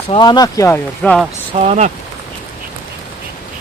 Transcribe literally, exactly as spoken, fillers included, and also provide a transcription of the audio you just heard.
Sağanak yağıyor. Ra, sağanak.